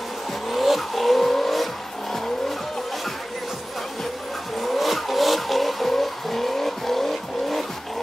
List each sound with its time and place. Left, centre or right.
0.5 s vehicle: centre
4.6 s vehicle: centre